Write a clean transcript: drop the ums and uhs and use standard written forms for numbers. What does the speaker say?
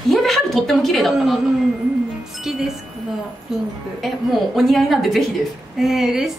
イエベ春とっても綺麗だったなと。好きです、このピンク。もうお似合いなんでぜひです。嬉し